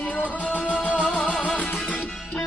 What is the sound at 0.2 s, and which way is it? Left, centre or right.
Music, left.